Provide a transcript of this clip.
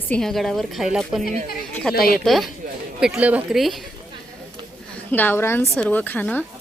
सिंहगडावर खायला पण खाता येतं. पिठलं भाकरी, गावरान सर्व खाणं.